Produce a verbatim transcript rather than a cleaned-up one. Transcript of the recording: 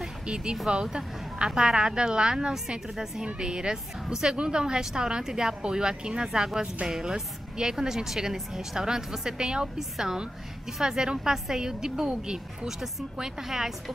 E de volta, a parada lá no Centro das Rendeiras. O segundo é um restaurante de apoio aqui nas Águas Belas. E aí quando a gente chega nesse restaurante, você tem a opção de fazer um passeio de buggy. Custa cinquenta reais por